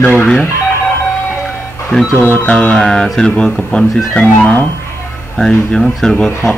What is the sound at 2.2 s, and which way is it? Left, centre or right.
Music, left.